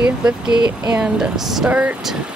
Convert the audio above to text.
Lift gate and start.